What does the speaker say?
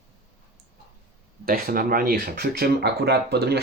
Wydaje się to normalniejsze. Przy czym akurat podobnie.